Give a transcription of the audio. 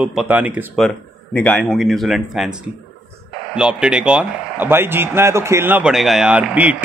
पता नहीं किस पर निगाहें होंगी New Zealand fans की। लॉफ्टेड एक और, अब भाई जीतना है तो खेलना पड़ेगा यार। बीट।